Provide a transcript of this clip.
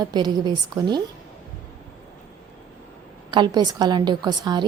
పెరుగు వేసుకొని కలిపేసుకోవాలండి ఒక్కసారి.